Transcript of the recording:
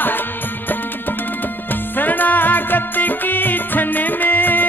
शरणागत की क्षण में।